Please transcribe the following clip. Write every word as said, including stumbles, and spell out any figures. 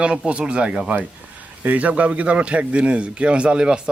প্রচুর জায়গা ভাই, এইসব গাভি কিন্তু আমরা ঠেক দিই, কেমন জালি বাস্তা।